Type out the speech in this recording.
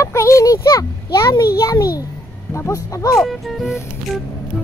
Kainin siya. Yummy, yummy. Tapos na po.